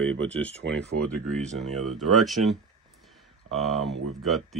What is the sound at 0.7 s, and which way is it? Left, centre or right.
Speech, right.